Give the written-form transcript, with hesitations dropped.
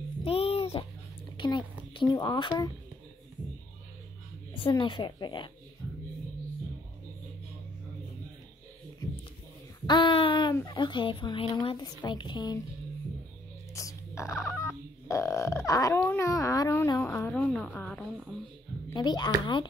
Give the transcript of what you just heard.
Please, can you offer? This is my favorite video. Okay, fine. I want the spike chain. I don't know. Maybe add.